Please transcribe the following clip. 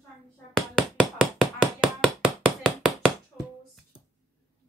Ich habe alles gekauft. Eier, Sandwich Toast.